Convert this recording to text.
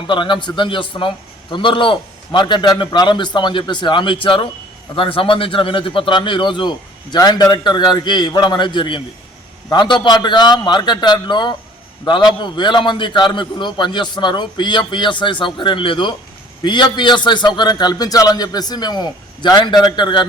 రంగం సిద్ధం చేస్తున్నాం, తొందరలో మార్కెట్ యార్డ్ని ప్రారంభిస్తామని చెప్పేసి హామీ ఇచ్చారు. దానికి సంబంధించిన వినతి పత్రాన్ని ఈరోజు జాయింట్ డైరెక్టర్ గారికి ఇవ్వడం అనేది జరిగింది. దాంతోపాటుగా మార్కెట్ యార్డ్లో దాదాపు వేల మంది కార్మికులు పనిచేస్తున్నారు. పిఎఫ్ ఈఎస్ఐ సౌకర్యం లేదు. పిఎఫ్ ఈఎస్ఐ సౌకర్యం కల్పించాలని చెప్పేసి మేము జాయింట్ డైరెక్టర్ గారిని.